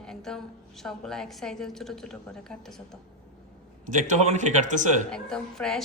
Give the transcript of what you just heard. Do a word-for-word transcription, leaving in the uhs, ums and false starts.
একদম সবগুলো এক সাইজের ছোট ছোট করে কাটতেছে তো। দেখতে হবে না কে কাটতেছে। একদম ফ্রেশ।